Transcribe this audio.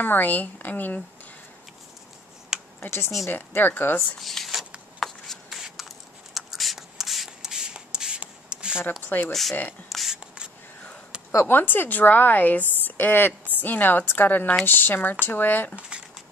Shimmery. I mean, I just need it. There it goes. Gotta play with it. But once it dries, it's, you know, it's got a nice shimmer to it.